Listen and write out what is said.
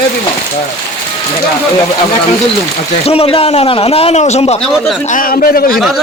সম্ভব না, না, না, না, না, না, অসম্ভব। আমরা এটা করেছি না।